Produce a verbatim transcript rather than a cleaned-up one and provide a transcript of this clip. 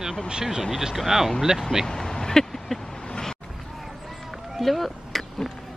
I put my shoes on, you just got out and left me. Look.